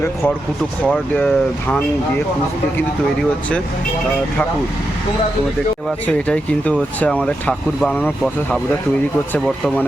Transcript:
খড়কুটো, খড়, ধান দিয়ে কুচ দিয়ে কিন্তু তৈরি হচ্ছে ঠাকুর। তোমরা দেখতে পাচ্ছ এটাই কিন্তু হচ্ছে আমাদের ঠাকুর বানানোর প্রসেস, হাবুদা তৈরি করছে বর্তমানে।